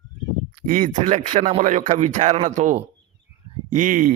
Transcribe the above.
ఈ త్రిలక్షణముల యొక్క విచారణతో ఈ